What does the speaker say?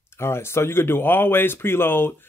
All right, so you could do always preload.